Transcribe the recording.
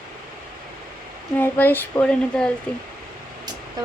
Nail polish পরে নিতে হালতি।